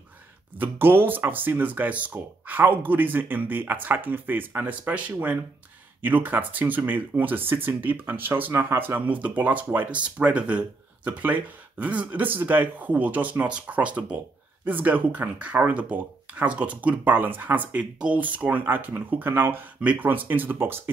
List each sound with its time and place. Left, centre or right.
0.6 s speech: right